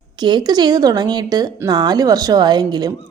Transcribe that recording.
Cake ചെയ്ത് തുടങ്ങിയിട്ട് 4 വർഷമായെങ്കിലും.